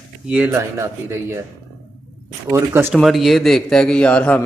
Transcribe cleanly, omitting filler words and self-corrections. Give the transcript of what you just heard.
ये लाइन आती रही है। और कस्टमर ये देखता है कि यार हम।